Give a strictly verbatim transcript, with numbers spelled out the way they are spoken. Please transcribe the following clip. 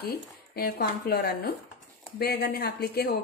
ಕಾರ್ನ್ಫ್ಲೋರನ್ನು ಬೇಗನೆ ಹಾಕಲಿಕ್ಕೆ ಹೋಗಿ.